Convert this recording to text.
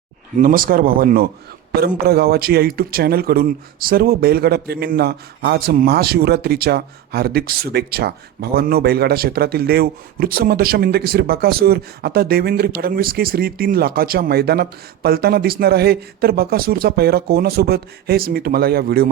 नमस्कार भावांनो, परंपरा गावाची या यूट्यूब चॅनलकडून सर्व बैलगाडा प्रेमींना आज महाशिवरात्रीच्या हार्दिक शुभेच्छा. भावांनो, बैलगाडा क्षेत्रातील देव वृत्समदशम हिंदकेसरी बकासूर आता देवेंद्र फडणवीस केसरी 3 लाखाच्या मैदानात पलताना दिसणार आहे. तर बकासूरचा पैरा कोणासोबत हेच मी तुम्हाला या व्हिडिओ.